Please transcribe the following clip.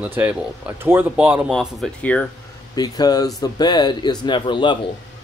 The table. I tore the bottom off of it here because the bed is never level.